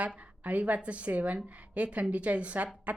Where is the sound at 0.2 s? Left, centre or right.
Right.